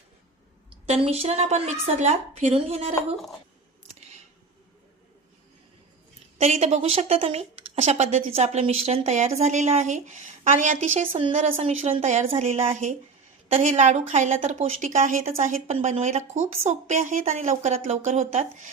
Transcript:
तर मिश्रण आपण मिक्सरला फिरून घेणार आहोत. तर इथं बघू शकता तुम्ही, अशा पद्धतीचं आपलं मिश्रण तयार झालेलं आहे आणि अतिशय सुंदर असं मिश्रण तयार झालेलं आहे. तर हे लाडू खायला तर पौष्टिक आहेतच आहेत, पण बनवायला खूप सोपे आहेत आणि लवकरात लवकर होतात.